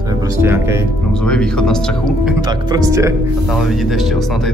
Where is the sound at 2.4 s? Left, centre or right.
Centre.